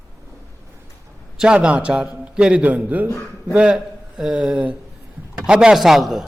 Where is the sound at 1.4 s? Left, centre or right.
Centre.